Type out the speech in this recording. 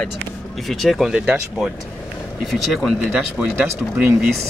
If you check on the dashboard, it has to bring this.